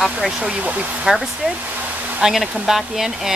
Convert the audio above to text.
After I show you what we've harvested, I'm going to come back in.